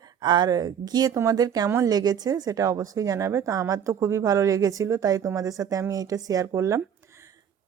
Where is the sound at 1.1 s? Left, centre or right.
Right.